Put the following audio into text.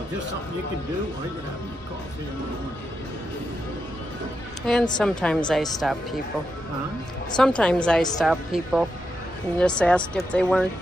Just something you can do while you're having your coffee in the morning. And sometimes I stop people. Huh? Sometimes I stop people and just ask if they want.